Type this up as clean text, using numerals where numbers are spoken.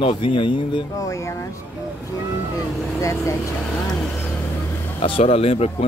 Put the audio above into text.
Novinha ainda? Foi, ela tinha uns 17 anos. A senhora lembra quando